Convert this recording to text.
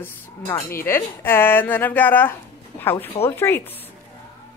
Not needed. And then I've got a pouch full of treats.